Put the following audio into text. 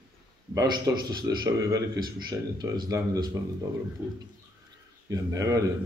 Baš to što se dešavaju velika iskušenja, to je znak da smo na dobrom putu. Jer ne valja.